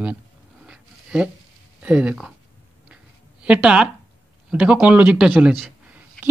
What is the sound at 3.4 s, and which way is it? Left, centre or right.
Speech, centre.